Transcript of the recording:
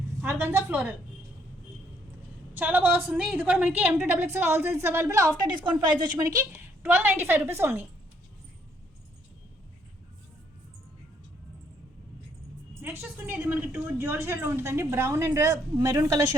Organza floral చాలా బాగా వస్తుంది. ఇది కూడా మనకి M to XXL all size available. After discount price వచ్చి మనకి ₹1295 only. Next చూసుకుంటే ఇది మనకి టూ డ్యూయల్ షేడ్లో ఉంటుందండి. Brown and maroon colour.